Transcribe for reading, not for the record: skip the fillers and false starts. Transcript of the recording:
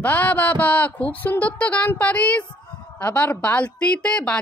বাহ বাবা, খুব সুন্দর তো গান পারিস। আবার বালতিতে।